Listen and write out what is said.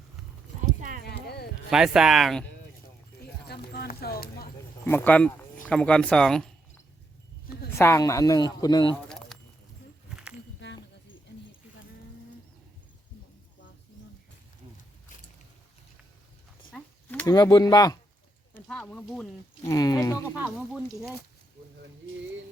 หลายสร้าง กรรมกรสอง กรรมกรสอง สร้างนะอันหนึ่งผู้หนึ่ง สิมาบุญบ่ เป็นผ้าเมื่อบุญ อืม ไอ้โตกับผ้าเมื่อบุญจิเฮ้ย